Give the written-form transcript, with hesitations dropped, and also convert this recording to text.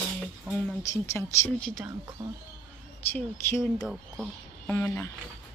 엉망진창 치우지도 않고 치울 기운도 없고. 어머나.